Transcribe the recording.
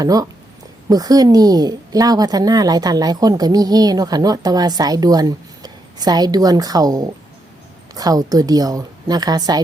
เนาะ เมื่อคืนนี้ลาวพัฒนาหลายท่านหลายคนก็มีเฮเนาะค่ะเนาะ แต่ว่าสายด่วน สายด่วนเข้าตัวเดียวนะคะ สาย